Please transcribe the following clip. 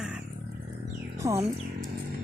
หอม